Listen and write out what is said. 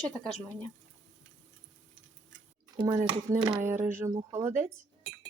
Ще така жменя. У мене тут немає режиму холодець.